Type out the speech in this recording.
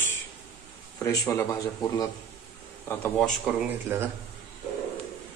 फ्रेशवाल्या भाज्या पूर्ण आता वॉश करून घेतल्या ना.